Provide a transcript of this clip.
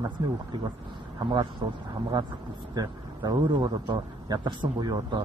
Насны хүүхдийг бас хамгаалах бүстэй. За, өөрөө бол одоо ядарсан буюу одоо.